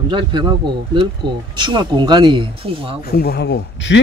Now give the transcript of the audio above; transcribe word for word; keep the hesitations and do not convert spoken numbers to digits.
잠자리 편하고 넓고 수납 공간이 풍부하고. 풍부하고. 주행.